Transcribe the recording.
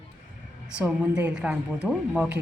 So ಮುಂದೆ ಇಲ್ಲಿ ಕಾಣ್ಬೋದು ಮೌಖಿಕ.